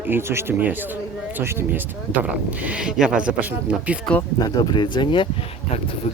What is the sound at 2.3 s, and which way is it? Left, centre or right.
Speech, centre.